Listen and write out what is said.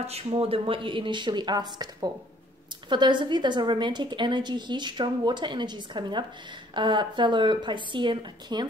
Much more than what you initially asked for. For those of you, there's a romantic energy here, strong water energy is coming up. Fellow Piscean, a Cancer.